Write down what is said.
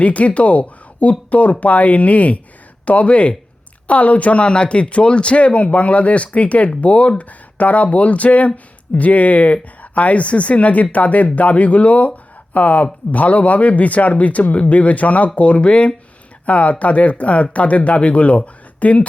লিখিত উত্তর পায়নি। তবে আলোচনা নাকি চলছে এবং বাংলাদেশ ক্রিকেট বোর্ড তারা বলছে যে আইসিসি নাকি তাদের দাবিগুলো ভালোভাবে বিচার বিবেচনা করবে, তাদের দাবিগুলো। কিন্তু।